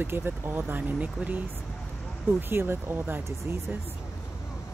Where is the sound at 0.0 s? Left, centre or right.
Right.